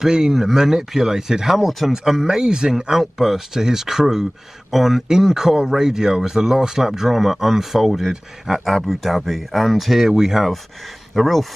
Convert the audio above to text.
Been manipulated. Hamilton's amazing outburst to his crew on in-car radio as the last lap drama unfolded at Abu Dhabi. And here we have a real